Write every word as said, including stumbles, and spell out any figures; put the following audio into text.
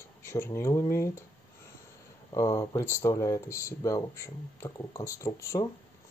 чернил имеет. Представляет из себя, в общем, такую конструкцию.